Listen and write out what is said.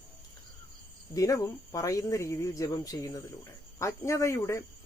ദിനവും പറയുന്ന രീതിയിൽ ജപം ചെയ്യുന്നതിലൂടെ അജ്ഞതയുടെ